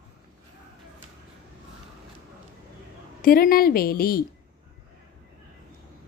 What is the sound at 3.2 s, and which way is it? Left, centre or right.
Speech, left.